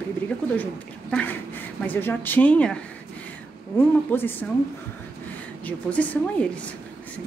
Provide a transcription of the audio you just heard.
Briga com o Dois João, tá? Mas eu já tinha uma posição de oposição a eles.